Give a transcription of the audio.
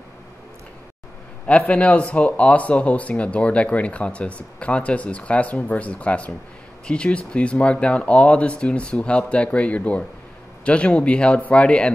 FNL is also hosting a door decorating contest. The contest is classroom versus classroom. Teachers, please mark down all the students who helped decorate your door. Judging will be held Friday and